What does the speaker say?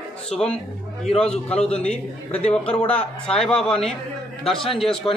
శుభం ఈరోజు కలుగుతుంది. ప్రతి ఒక్కరు కూడా సాయిబాబాని దర్శనం చేసుకొని.